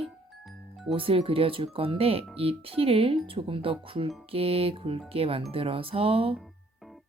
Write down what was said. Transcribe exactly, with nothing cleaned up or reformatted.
옷을 그려줄 건데 이 티를 조금 더 굵게 굵게 만들어서.